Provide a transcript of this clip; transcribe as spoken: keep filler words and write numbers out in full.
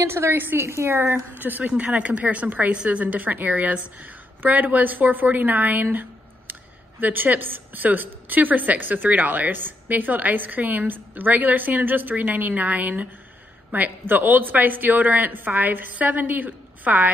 Into the receipt here, just so we can kind of compare some prices in different areas. Bread was four forty-nine. The chips, so two for six, so three dollars. Mayfield ice creams, regular sandwiches, three ninety-nine. My, the Old Spice deodorant, five seventy-five.